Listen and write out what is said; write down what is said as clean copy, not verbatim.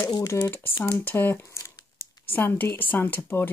I ordered Sandy Santa Body.